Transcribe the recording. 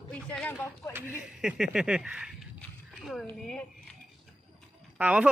Ui, jangan kau kuat gila. Boleh. Ha, masuk.